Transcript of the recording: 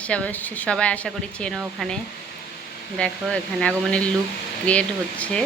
সবাই আশা করি চেনো ওখানে। দেখো এখানে আগমনের লুক ক্রিয়েট হচ্ছে।